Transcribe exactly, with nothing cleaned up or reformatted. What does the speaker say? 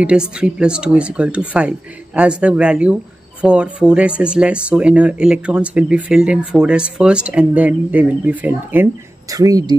It is three plus two is equal to five. As the value for four s is less, so inner electrons will be filled in four s first and then they will be filled in three d.